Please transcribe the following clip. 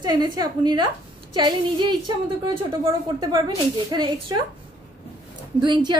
এনেছে আপুনিরা চাইলে নিজের ইচ্ছা মতো করে ছোট বড় করতে পারবেন। এই যে এখানে এক্সট্রা 2 ইঞ্চি।